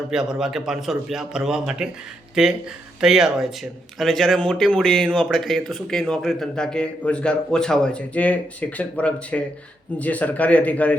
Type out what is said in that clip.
રૂપિયા ભરવા કે 500 રૂપિયા ભરવા માટે તે તૈયાર હોય છે. અને જ્યારે મોટી મૂડીનું આપણે કહીએ તો શું કે નોકરી ધંધા કે રોજગાર ઓછા હોય છે. જે શિક્ષક વર્ગ છે, જે સરકારી અધિકારી.